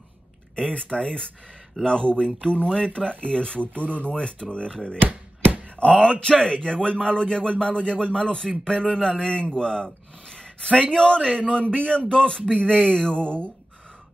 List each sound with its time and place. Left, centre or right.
0.7 s a man's voice: left
3.7 s speech: right
4.1 s speech: left
5.0 s chop: right
5.8 s a man's voice: left
8.8 s speech: centre
9.2 s a man's voice: left